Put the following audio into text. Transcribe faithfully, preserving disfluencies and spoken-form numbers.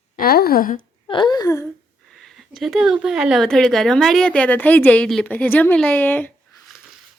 આહા આહા, જોતો ઊભા. હાલો, થોડીક વાર રમાડીએ ત્યાં તો થઈ જાય ઈડલી, પછી જમી લઈએ.